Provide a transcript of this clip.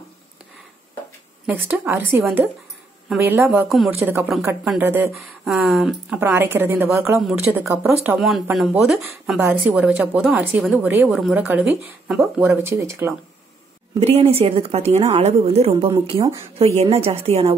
Next அரிசி வந்து நம்ம எல்லா ஒர்க்கும் முடிச்சதுக்கப்புறம் கட் பண்ணுறது, அப்புறம் அரைக்கிறது, இந்த ஒர்க்கெல்லாம் முடிச்சதுக்கப்புறம் ஸ்டவ் ஆன் பண்ணும்போது நம்ம அரிசி ஊற வச்சா போதும். அரிசி வந்து ஒரே ஒரு முறை கழுவி நம்ம ஊற வச்சு வச்சுக்கலாம். பிரியாணி செய்கிறதுக்கு பார்த்தீங்கன்னா அளவு வந்து ரொம்ப முக்கியம். ஸோ எண்ணெய் ஜாஸ்தியான